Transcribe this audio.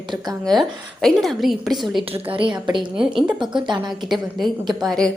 இருக்காங்க. என்னடா அவரு இப்படி சொல்லிட்டு இருக்காரு அப்படின்னு இந்த பக்கம் தானா கிட்ட வந்து இங்கே பாரு.